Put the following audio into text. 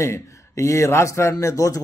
ఈ రాష్ట్రాన్ని దోచుకు.